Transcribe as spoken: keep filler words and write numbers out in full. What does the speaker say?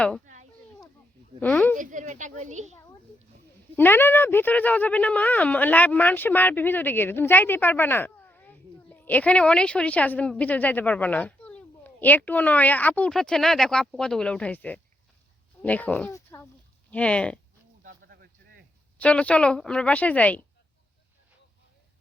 হুম, না না না, ভিতরে যাওয়া যাবে না মা, মানুষে মারবে ভিতরে গেলে, তুমি যাইতেই পারবা না। এখানে অনেক সরিষা আছে, তুমি ভিতরে যাইতে পারবা না। একটুও নয়, আপু উঠাচ্ছে না, দেখো আপু কতগুলো উঠাইছে, দেখো। হ্যাঁ চলো চলো আমরা বাসায় যাই।